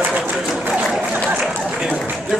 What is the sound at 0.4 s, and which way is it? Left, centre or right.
Applause, centre.